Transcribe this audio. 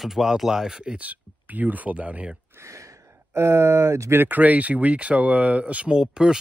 Wildlife. It's beautiful down here. It's been a crazy week, so a small personal